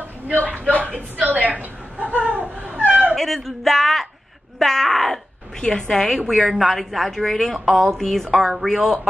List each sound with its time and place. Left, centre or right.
0.3 s a man's voice: right
1.2 s a sound: right
2.9 s dog: right
3.2 s a woman's voice: centre